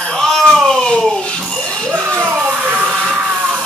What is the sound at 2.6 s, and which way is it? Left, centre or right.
Music, right.